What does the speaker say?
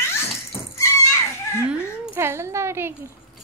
잘 논다, 우리 애기.